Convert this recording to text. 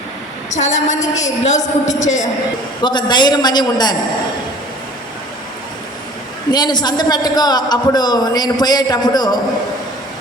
చాలామందికి బ్లౌజ్ కుట్టించే ఒక ధైర్యం అని ఉండాలి. నేను సంతపెట్టుకో అప్పుడు నేను పోయేటప్పుడు.